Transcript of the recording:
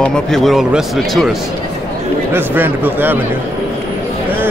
I'm up here with all the rest of the tourists. That's Vanderbilt Avenue. Hey.